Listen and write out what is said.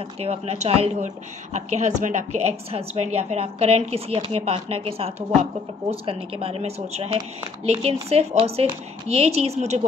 सकते हो अपना चाइल्डहुड, आपके हस्बैंड, आपके एक्स हस्बैंड, या फिर आप करंट किसी अपने पार्टनर के साथ हो, वो आपको प्रपोज करने के बारे में सोच रहा है। लेकिन सिर्फ और सिर्फ ये चीज़ मुझे।